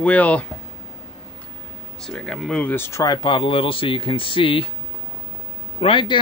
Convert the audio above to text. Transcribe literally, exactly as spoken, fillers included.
Will, see if I can move this tripod a little so you can see. Right down.